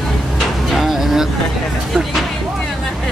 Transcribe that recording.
All right, man.